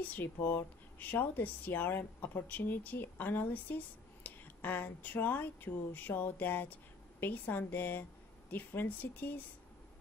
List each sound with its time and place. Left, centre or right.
0.0 s speech: left